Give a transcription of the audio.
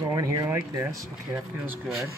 Go in here like this. Okay, that feels good.